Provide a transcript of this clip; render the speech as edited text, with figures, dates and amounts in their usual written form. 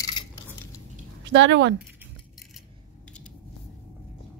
Where's the other one?